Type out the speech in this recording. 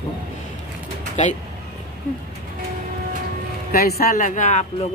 कैसा लगा आप लोग?